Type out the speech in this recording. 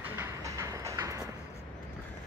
(no speech)